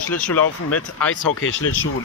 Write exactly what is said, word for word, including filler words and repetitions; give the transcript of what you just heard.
Schlittschuhlaufen mit Eishockey-Schlittschuhen.